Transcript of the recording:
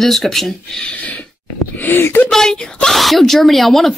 The description. Goodbye! Yo, Germany, I want to.